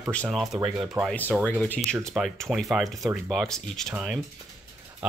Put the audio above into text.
Off the regular price. So a regular t-shirt's by 25 to 30 bucks each time.